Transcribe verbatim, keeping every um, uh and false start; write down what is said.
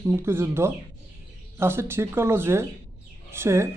মুক্তিযুদ্ধ। রাশেদ ঠিক করলো যে সে।